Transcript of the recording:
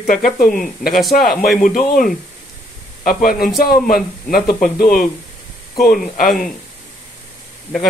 Ta katong nakasa may muduol. Apan unsaon man nato pagduol kung ang.